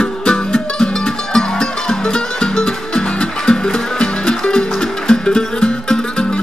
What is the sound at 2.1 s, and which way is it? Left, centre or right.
Music, centre.